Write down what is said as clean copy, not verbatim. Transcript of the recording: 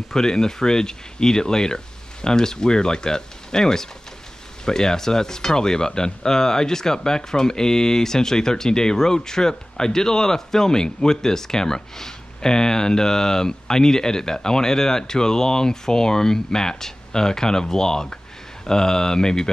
Put it in the fridge, eat it later. I'm just weird like that. Anyways, but yeah, so that's probably about done. I just got back from a essentially 13-day road trip. I did a lot of filming with this camera, and I need to edit that. I want to edit that to a long form matte kind of vlog. Maybe.